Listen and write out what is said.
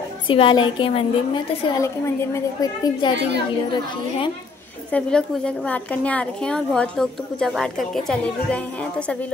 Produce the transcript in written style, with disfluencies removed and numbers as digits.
शिवालय के मंदिर में। तो शिवालय के मंदिर में देखो इतनी ज़्यादा भीड़ हो रखी है, सभी लोग पूजा पाठ करने आ रखे हैं और बहुत लोग तो पूजा पाठ करके चले भी गए हैं। तो सभी।